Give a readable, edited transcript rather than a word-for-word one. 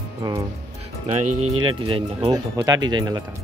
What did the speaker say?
হ্যাঁ। না, ইলা ডিজাইন না। হোতা ডিজাইন আলাদা।